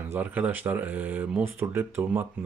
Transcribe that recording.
Arkadaşlar, Monster laptopum hakkında.